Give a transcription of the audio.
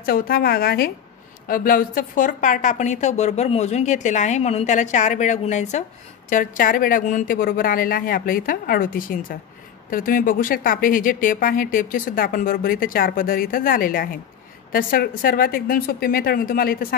चौथा भाग आहे. ब्लाऊजचा फोर पार्ट आपण इथं बरोबर मोजून घेतलेला आहे, म्हणून त्याला 4 वेळा गुणायचं. 4 वेळा गुणून ते बरोबर आलेलं आहे आपलं इथं 38 इंच. तर तुम्ही बघू शकता आपले हे जे टेप आहे टेपचे सुद्धा आपण बरोबर इथं 4 पदर इथं झालेले आहे. तर सर्वात एकदम सोपी मेथड मी तुम्हाला इथं.